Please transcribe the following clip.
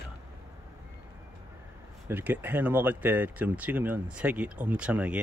이렇게 해 넘어갈 때쯤 찍으면 색이 엄청나게.